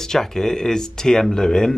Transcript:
This jacket is TM Lewin.